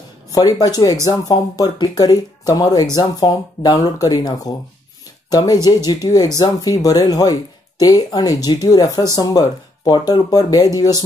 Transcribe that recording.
ફરી પાછું exam form પર ક્લિક કરી તમારું exam form download કરી નાખો. તમે જે GTU exam fee ભરેલ હોય તે અને GTU reference number portal ઉપર 2 દિવસ.